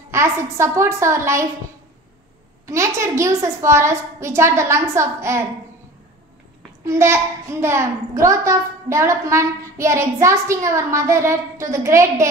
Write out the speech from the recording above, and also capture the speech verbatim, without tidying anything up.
As it supports our life, nature gives us forests, which are the lungs of earth. In the, in the growth of development, we are exhausting our Mother Earth to the great.